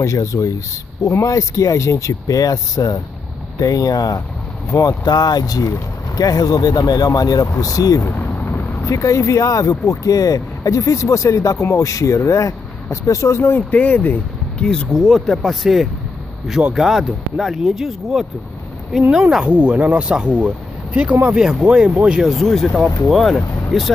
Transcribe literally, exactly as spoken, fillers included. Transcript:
Jesus, por mais que a gente peça, tenha vontade, quer resolver da melhor maneira possível, fica inviável, porque é difícil você lidar com mau cheiro, né? As pessoas não entendem que esgoto é para ser jogado na linha de esgoto e não na rua, na nossa rua. Fica uma vergonha em Bom Jesus do Itabapoana. Isso.